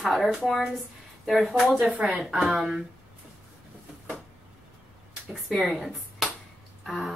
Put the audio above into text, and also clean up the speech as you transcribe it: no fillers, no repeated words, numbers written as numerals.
Powder forms, they're a whole different experience.